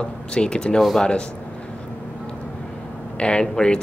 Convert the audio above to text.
so you get to know about us. Aaron, what are your